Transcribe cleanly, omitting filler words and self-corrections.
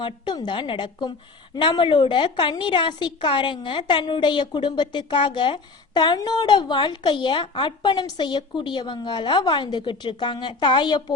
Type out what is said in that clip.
மட்டும்தான் நடக்கும். நம்மளோட கன்னிராசிக்காரங்க தன்னுடைய குடும்பத்துக்காக தன்னோட வாழ்க்கைய அர்ப்பணம் செய்யக்கூடியவங்களா வாழ்ந்துகிட்டு இருக்காங்க. தாயை.